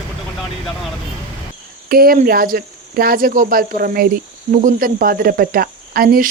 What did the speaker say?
കൊണ്ടാണ് ഈ ധർണ നടത്തുന്നത്. KM Rajan, Rajagopal Purameri, Mukundan Pathirappatta, Aneesh.